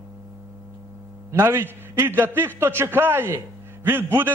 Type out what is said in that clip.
Навіть і для тих, хто чекає, Він буде.